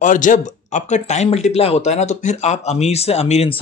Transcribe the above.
और जब आपका टाइम मल्टीप्लाई होता है ना, तो फिर आप अमीर से अमीर इंसान।